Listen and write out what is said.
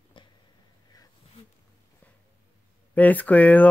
Basically,